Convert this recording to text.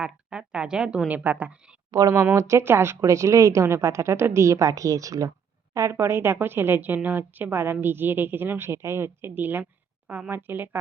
টাটকা তাজা ধনে পাতা। বড় মামা হচ্ছে চাষ করেছিল, এই ধনে পাতাটা তো দিয়ে পাঠিয়েছিল। তারপরেই দেখো ছেলের জন্য হচ্ছে বাদাম ভিজিয়ে রেখেছিলাম, সেটাই হচ্ছে দিলাম। তো আমার ছেলে।